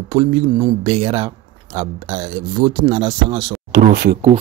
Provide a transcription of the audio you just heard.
Polémique ninnu bɛɛ kɛra, a vote nana sanga sɔrɔ. Trophée ko.